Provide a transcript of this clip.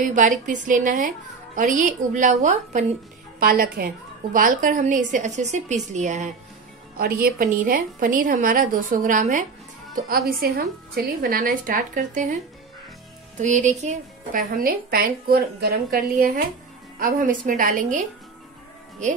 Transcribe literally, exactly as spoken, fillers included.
भी बारीक पीस लेना है। और ये उबला हुआ पालक है, उबाल कर हमने इसे अच्छे से पीस लिया है। और ये पनीर है, पनीर हमारा दो सौ ग्राम है। तो अब इसे हम चलिए बनाना स्टार्ट करते हैं। तो ये देखिए हमने पैन को गरम कर लिया है। अब हम इसमें डालेंगे ये।